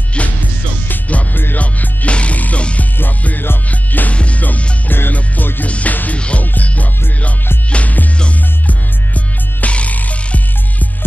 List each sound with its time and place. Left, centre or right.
1.0 s music: left
3.0 s music: left
4.1 s music: left
6.4 s music: left